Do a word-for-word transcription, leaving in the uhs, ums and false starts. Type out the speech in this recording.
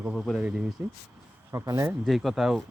কাপড় পরে রেডি হয়েছি। সকালে যেই কথা।